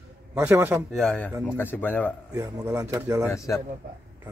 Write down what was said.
Makasih Mas Sam. Ya. Makasih banyak, Pak. Ya, moga lancar jalan. Ya, siap.